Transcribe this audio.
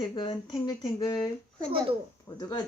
색은 탱글탱글 포도. 포도가.